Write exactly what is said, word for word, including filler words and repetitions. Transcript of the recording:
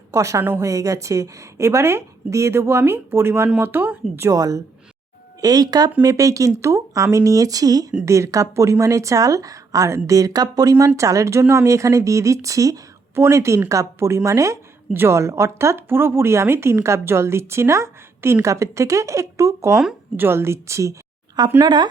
কষানো হয়ে গেছে। এবারে দিয়ে দেবো আমি পরিমাণ মতো জল। এই কাপ মেপেই কিন্তু আমি নিয়েছি দেড় কাপ পরিমাণে চাল, আর দেড় কাপ পরিমাণ চালের জন্য আমি এখানে দিয়ে দিচ্ছি পৌনে তিন কাপ পরিমাণে জল। অর্থাৎ পুরোপুরি আমি তিন কাপ জল দিচ্ছি না, তিন কাপের থেকে একটু কম জল দিচ্ছি। আপনারা।